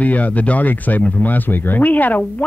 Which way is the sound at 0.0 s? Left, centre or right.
Left.